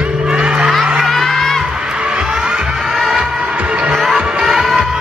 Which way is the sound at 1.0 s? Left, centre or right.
Centre.